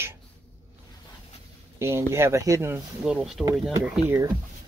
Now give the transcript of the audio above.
And you have a hidden little storage under here.